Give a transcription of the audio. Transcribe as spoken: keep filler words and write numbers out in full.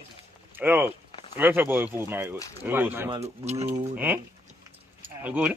Yo, what's about the food, man? Man, look rude. Hmm? You good?